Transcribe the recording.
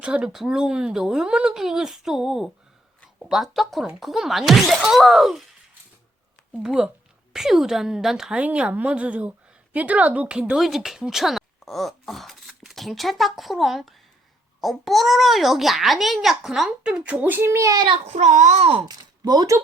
차를 불러오는데 얼마나 길겠어. 맞다, 크롱. 그건 맞는데, 어! 뭐야. 피우, 난 다행히 안 맞아져. 얘들아, 너희들 괜찮아? 괜찮다, 크롱. 뽀로로 여기 안에 있냐? 그럼 좀 조심히 해라, 크롱. 맞아.